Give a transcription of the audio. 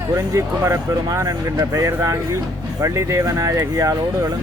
குறிஞ்சி குமரப்பெருமான் என்கின்ற பெயர் தாங்கி வள்ளி தேவநாயகியாலோடு.